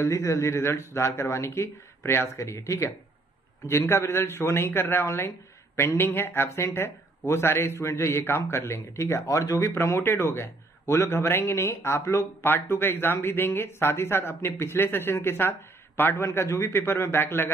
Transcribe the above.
जल्दी से जल्दी रिजल्ट सुधार करवाने की प्रयास करिए, ठीक है। जिनका भी रिजल्ट शो नहीं कर रहा है, ऑनलाइन पेंडिंग है, एब्सेंट है, वो सारे स्टूडेंट जो ये काम कर लेंगे, ठीक है। और जो भी प्रमोटेड हो गए वो लोग घबराएंगे नहीं, आप लोग पार्ट 2 का एग्जाम भी देंगे, साथ ही साथ अपने पिछले सेशन के साथ पार्ट 1 का जो भी पेपर में बैक लगा।